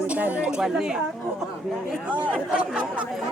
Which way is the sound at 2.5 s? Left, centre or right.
Centre.